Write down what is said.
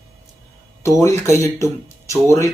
തോളിൽ കൈയിട്ടും ചോറിൽ.